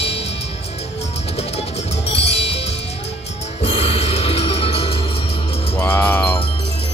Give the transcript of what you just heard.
Wow.